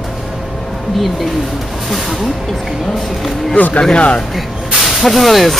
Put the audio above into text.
Bienvenido. Por favor, escanee su primera. Escanear. 8분 만에.